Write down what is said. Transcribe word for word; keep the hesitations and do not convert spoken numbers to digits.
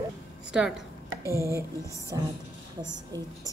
Start. Sad has eight.